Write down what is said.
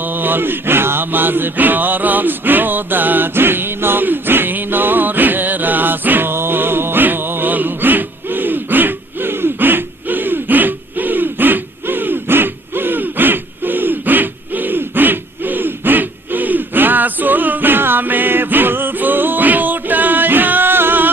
নামাজ পড় খোদা চিনো চিনো রে রাসূল। রাসূল নামে ফুল ফুটায়া।